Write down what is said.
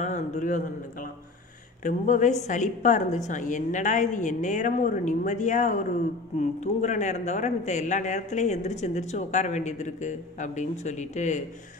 துரியோதனனுக்கெல்லாம் ரொம்பவே சலிப்பாக இருந்துச்சாம். என்னடா இது, எந்நேரமும் ஒரு நிம்மதியாக ஒரு தூங்குற நேரம் தவிர மித்த எல்லா நேரத்துலையும் எந்திரிச்சு எந்திரிச்சு உட்கார வேண்டியது இருக்குது அப்படின்னு சொல்லிட்டு.